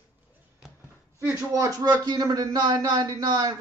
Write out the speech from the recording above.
Future Watch rookie number to 999.